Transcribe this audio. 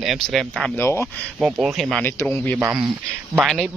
អែមស្រែមតាមម្ដងបងប្អូនគ្នាបាទនេះទ្រង់វាបាទបែរនេះ។